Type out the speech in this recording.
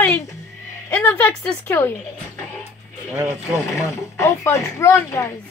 And the Vextus kill you. Alright, let's go. Come on. Oh, fudge. Run, guys.